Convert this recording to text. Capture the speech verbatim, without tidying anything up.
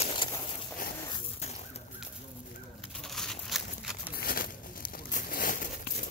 About about four years ago, they came out here about Blown Well on the property. I think it's quarter, I think it's quarter to three foot.